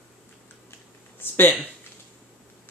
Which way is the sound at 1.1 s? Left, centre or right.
Left.